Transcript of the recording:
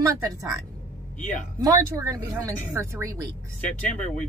Month at a time. Yeah. March, we're going to be home for 3 weeks. September, we